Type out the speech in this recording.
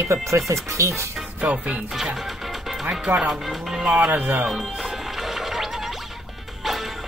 Princess Peach trophies. I got a lot of those.